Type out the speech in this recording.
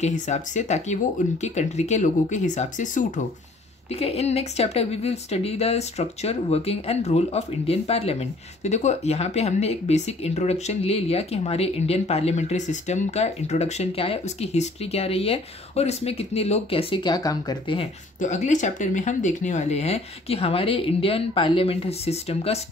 के हिसाब से, ताकि वो उनके कंट्री के लोगों के हिसाब से सूट हो। ठीक है, in next chapter we will study the structure, working and role of Indian parliament. तो देखो यहाँ पे हमने एक बेसिक इंट्रोडक्शन ले लिया कि हमारे Indian parliamentary system का इंट्रोडक्शन क्या है, उसकी हिस्ट्री क्या रही है और उसमें कितने लोग कैसे क्या काम करते हैं। तो अगले चैप्टर में हम देखने वाले हैं कि हमारे Indian parliamentary system का